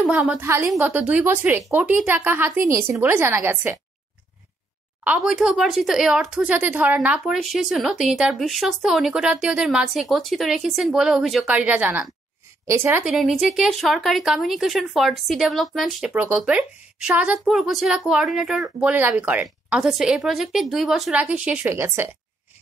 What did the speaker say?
মোহাম্মদ হালিম গত 2 বছরে কোটি টাকা হাতে নিয়েছেন বলে জানা গেছে। অবৈধ উপার্জিত এই অর্থ যাতে ধরা না পড়ে সেজন্য তিনি তার বিশ্বস্ত ও নিকটাত্মীয়দের মাঝে গচ্ছিত রেখেছেন বলে অভিযোগকারীরা জানান। এছাড়া তিনি নিজেকে সরকারি communication for C development প্রকল্পের শাহজাদপুর উপজেলা কোঅর্ডিনেটর বলে দাবি করেন, অথচ এই প্রজেক্টটি 2 বছর আগে শেষ হয়ে গেছে।